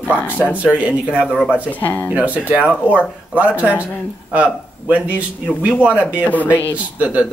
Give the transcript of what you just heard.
Prox sensor, and you can have the robot say, 10, you know, sit down. Or a lot of times, when these, you know, we want to be able to make the